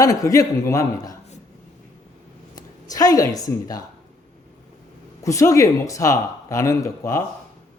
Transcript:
나는 그게 궁금합니다. 차이가 있습니다. 구석의 목사라는 것과